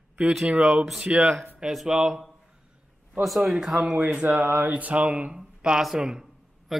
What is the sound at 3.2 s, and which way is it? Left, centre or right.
Speech, centre.